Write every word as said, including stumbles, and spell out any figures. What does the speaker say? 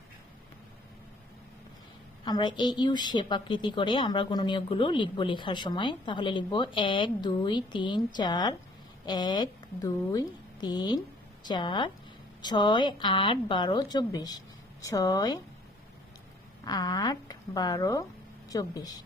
আমরা এই you shape আকৃতি করে আমরা গুণনীয়কগুলো লিখব লেখার সময়। তাহলে লিখব এক দুই তিন চার, এক দুই তিন চার, ছয় আট বারো চব্বিশ, ছয় আট বারো চব্বিশ।